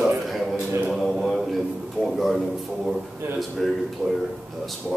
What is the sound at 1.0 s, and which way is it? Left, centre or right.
Speech, centre.